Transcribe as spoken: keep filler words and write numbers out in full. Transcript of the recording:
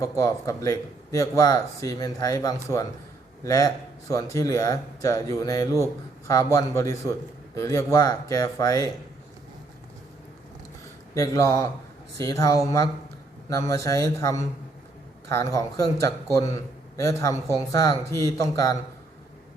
ประกอบกับเหล็ก เรียกว่าซีเมนไทต์บางส่วน และส่วนที่เหลือจะอยู่ในรูปคาร์บอนบริสุทธิ์ หรือเรียกว่าแกรไฟต์ เหล็กหล่อสีเทามักนำมาใช้ทำฐานของเครื่องจักรกลและทำโครงสร้างที่ต้องการ